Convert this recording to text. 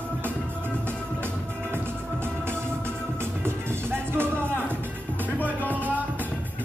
Let's go, Donna. B-boy Donna.